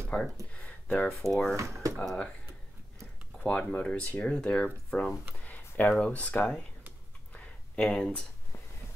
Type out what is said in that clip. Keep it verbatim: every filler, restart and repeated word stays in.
Part. There are four uh, quad motors here. They're from Aerosky, and